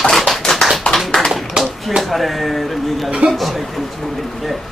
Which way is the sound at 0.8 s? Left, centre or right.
Left.